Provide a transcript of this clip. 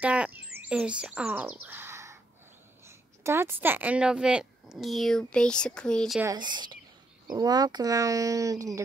That is all. That's the end of it. You basically just walk around the